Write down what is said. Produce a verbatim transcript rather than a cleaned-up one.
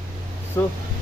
So.